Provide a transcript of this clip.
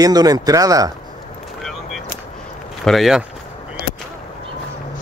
Viendo una entrada. Para allá.